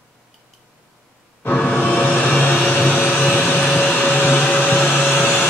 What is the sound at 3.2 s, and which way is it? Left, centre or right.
Vacuum cleaner, left.